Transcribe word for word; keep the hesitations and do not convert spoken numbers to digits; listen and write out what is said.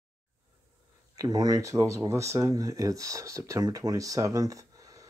Good morning to those who will listen. It's September twenty-seventh.